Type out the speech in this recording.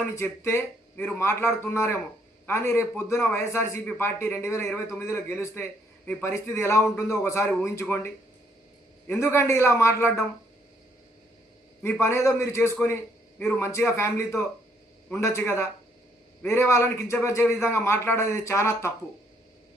అని చెప్తే మీరు మాట్లాడుతున్నారేమో, కానీ రేపు పొద్దున వైఎస్ఆర్సీపీ పార్టీ 2029లో గెలిస్తే మీ పరిస్థితి ఎలా ఉంటుందో ఒకసారి ఊహించుకోండి. ఎందుకండి ఇలా మాట్లాడడం? మీ పనేదో మీరు చేసుకొని మీరు మంచిగా ఫ్యామిలీతో ఉండొచ్చు కదా. వేరే వాళ్ళని కించపరిచే విధంగా మాట్లాడేది చాలా తప్పు.